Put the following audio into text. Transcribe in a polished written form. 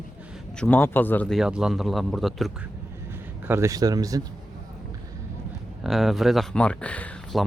Cuma pazarı diye adlandırılan burada Türk kardeşlerimizin Vrijdagmarkt.